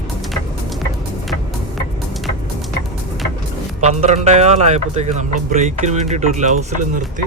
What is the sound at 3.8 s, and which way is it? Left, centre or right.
Speech, right.